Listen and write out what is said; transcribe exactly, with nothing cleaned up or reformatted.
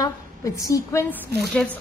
With sequins motifs.